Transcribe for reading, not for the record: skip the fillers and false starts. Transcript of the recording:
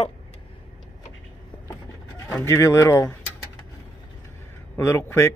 I'll give you a little quick.